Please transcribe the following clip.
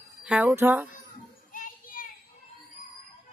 হ্যাঁ, উঠো।